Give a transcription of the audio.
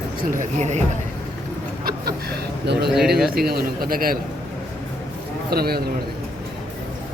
Video చూస్తే మనం పెద్ద కారు. పడదు.